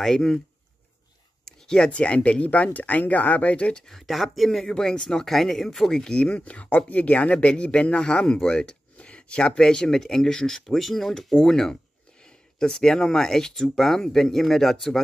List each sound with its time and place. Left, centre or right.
0.0 s speech: centre
1.4 s speech: centre
3.8 s speech: centre
6.3 s speech: left; by 15.0 s centre